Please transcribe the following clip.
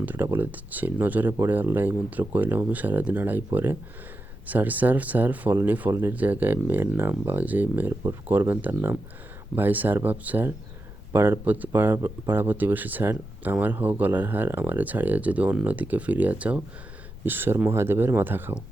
মন্ত্রটা বলে দিচ্ছি। নজরে পড়ে আল্লাহ এই মন্ত্র কইলাম আমি সারাদিন আড়াই পরে। Sir sir sir ফলনি ফলনির জায়গায় মেয়ের নাম বা যেই মেয়ের উপর করবেন তার নাম। ভাই স্যার বাপ স্যার, পাড়া প্রতিবেশী ছাড়, আমার হও গলার হার, আমারে ছাড়িয়া যদি অন্যদিকে ফিরিয়া চাও, ঈশ্বর মহাদেবের মাথা খাও।